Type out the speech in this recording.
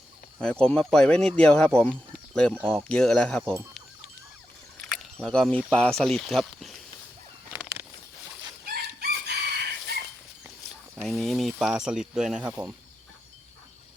หอยขมมาปล่อยไว้นิดเดียวครับผม เริ่มออกเยอะแล้วครับผม แล้วก็มีปลาสลิดครับ ในนี้มีปลาสลิดด้วยนะครับผม